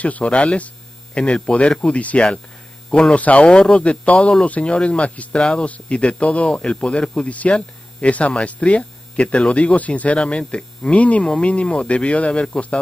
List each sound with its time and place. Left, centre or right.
0.0 s speech: left